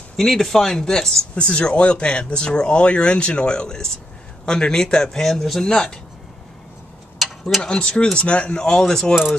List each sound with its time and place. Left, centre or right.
0.1 s speech: centre
1.3 s speech: left
7.6 s speech: centre